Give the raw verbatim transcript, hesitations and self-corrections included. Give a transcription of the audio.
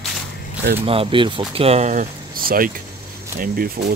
There's my beautiful car. Psych. Ain't beautiful.